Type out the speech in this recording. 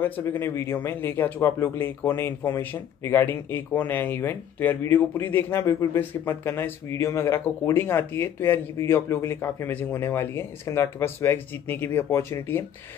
स्वागत सभी को नई वीडियो में लेके आ चुका आप लोगों के लिए एक और नई इन्फॉर्मेशन रिगार्डिंग एक और नया इवेंट। तो यार वीडियो को पूरी देखना, बिल्कुल भी स्किप मत करना। इस वीडियो में अगर आपको कोडिंग आती है तो यार ये वीडियो आप लोगों के लिए काफ़ी अमेजिंग होने वाली है। इसके अंदर आपके पास स्वैग्स जीतने की भी अपॉर्चुनिटी है।